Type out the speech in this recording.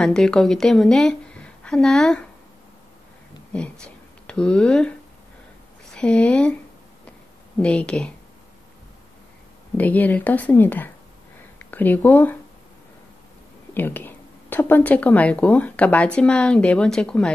만들 거기 때문에 하나, 네, 둘, 셋, 네 개, 네 개를 떴습니다. 그리고 여기 첫 번째 거 말고, 그러니까 마지막 네 번째 코 말고.